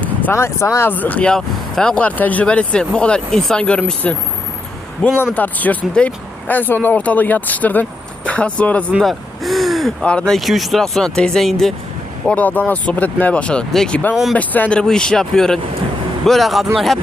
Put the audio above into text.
Sana yazık ya. Sen o kadar tecrübelisin. Bu kadar insan görmüşsün. Bununla mı tartışıyorsun deyip en sonunda ortalığı yatıştırdın. Daha sonrasında aradan 2-3 durak sonra teyze indi. Orada adamla sohbet etmeye başladı. Dedi ki ben 15 senedir bu işi yapıyorum. Böyle kadınlar hep